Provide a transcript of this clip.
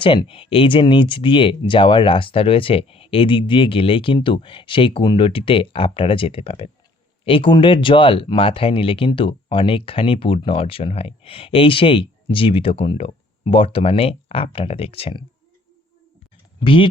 এই যে নিচ দিয়ে যাওয়ার রাস্তা রয়েছে, এই দিক দিয়ে গেলেই কিন্তু সেই কুণ্ডটিতে আপনারা যেতে পাবেন। এই কুণ্ডের জল মাথায় নিলে কিন্তু অনেকখানি পূর্ণ অর্জন হয়। এই সেই জীবিত কুণ্ড বর্তমানে আপনারা দেখছেন। ভিড়।